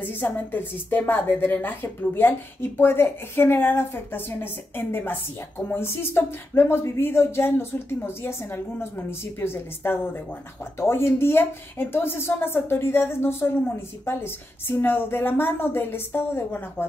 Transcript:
Precisamente el sistema de drenaje pluvial y puede generar afectaciones en demasía. Como insisto, lo hemos vivido ya en los últimos días en algunos municipios del estado de Guanajuato. Hoy en día, entonces, son las autoridades no solo municipales, sino de la mano del estado de Guanajuato.